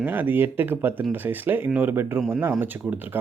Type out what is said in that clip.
அது 8க்கு 10ன்ற சைஸில் இன்னொரு பெட்ரூம் வந்து அமைச்சு கொடுத்துருக்காங்க.